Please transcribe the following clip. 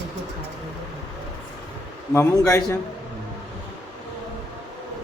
મમ્મુ ખાય છે.